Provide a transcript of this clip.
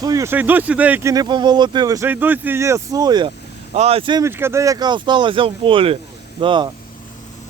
Сою ще й досі деякі не помолотили, ще й досі є соя. А семечка деяка осталася в полі. Да.